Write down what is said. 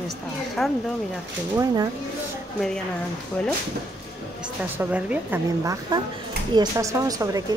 Está bajando, mirad qué buena. Mediana de anzuelo. Esta soberbia también baja. Y estas son sobre kilo.